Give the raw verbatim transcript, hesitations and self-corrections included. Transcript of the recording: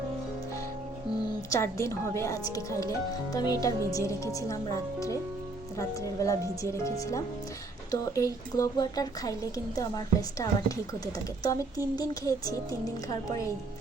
চার দিন হবে আজকে খাইলে। তো আমি এটা ভিজিয়ে রেখেছিলাম রাত্রে, রাত্রের বেলা ভিজিয়ে রেখেছিলাম। তো এই গ্লোভ ওয়াটার খাইলে কিন্তু আমার ফেসটা আবার ঠিক হতে থাকে। তো আমি তিন দিন খেয়েছি, তিন দিন খাওয়ার পরে এই।